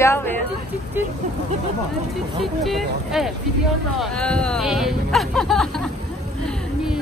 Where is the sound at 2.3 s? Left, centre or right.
Centre.